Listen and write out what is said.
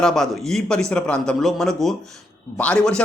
ఈ పరిసర ప్రాంతంలో మనకు భారీ వర్షాలు.